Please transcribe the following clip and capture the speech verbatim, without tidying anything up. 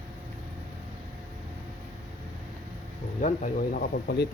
So yan, tayo ay nakapagpalit.